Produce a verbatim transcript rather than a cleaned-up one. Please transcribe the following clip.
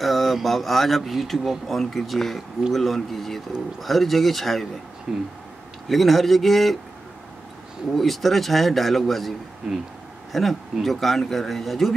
आज आप YouTube on कीजिए, गूगल ऑन कीजिए, तो हर जगह छाए हुए हैं, लेकिन हर जगह वो इस तरह छाए हैं डायलॉग बाजी में, है ना, जो कांड कर रहे हैं या जो भी।